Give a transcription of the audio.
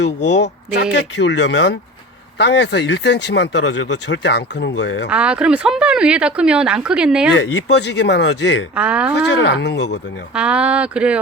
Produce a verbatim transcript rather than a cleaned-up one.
키우고 네. 작게 키우려면 땅에서 일 센티미터만 떨어져도 절대 안 크는 거예요. 아, 그러면 선반 위에다 크면 안 크겠네요? 예, 이뻐지기만 하지 아. 크지를 않는 거거든요. 아, 그래요.